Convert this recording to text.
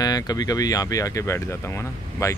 मैं कभी कभी यहाँ पे आके बैठ जाता हूँ ना बाइक।